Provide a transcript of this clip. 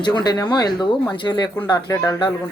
మంచిగా ఉంటేనేమో వెళ్దువు, మంచిగా లేకుండా అట్లే డల్డల్గా.